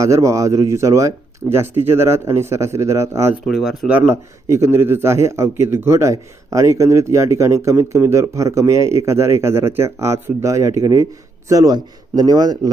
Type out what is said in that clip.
बाजारभाव आज रोजी चालू आहे. जास्तीच्या दरात आणि सरासरी दरात आज थोडीफार सुधारणा एकंदरीतच आहे. अवकीत घट आहे आणि एकंदरीत या ठिकाणी कमीत कमी दर फार कमी आहे, 1000 1000च्या आतसुद्धा या ठिकाणी चालू आहे. धन्यवाद.